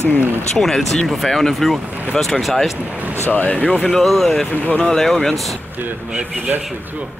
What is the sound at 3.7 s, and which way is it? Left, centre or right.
Speech, centre.